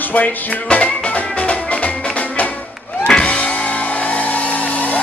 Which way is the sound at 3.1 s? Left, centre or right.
Left.